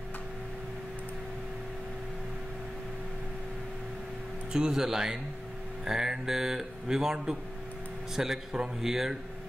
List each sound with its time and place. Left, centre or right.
4.5 s speech: centre